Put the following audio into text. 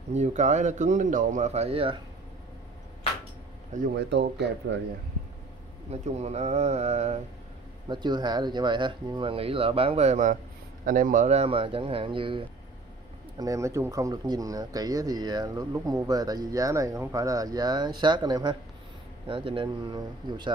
Nhiều cái nó cứng đến độ mà phải dùng ê tô kẹp rồi. Nói chung là nó chưa hạ được như vậy ha. Nhưng mà nghĩ là bán về mà anh em mở ra mà chẳng hạn như anh em nói chung không được nhìn kỹ thì lúc mua về, tại vì giá này không phải là giá sát anh em ha. Đó, cho nên dù sao.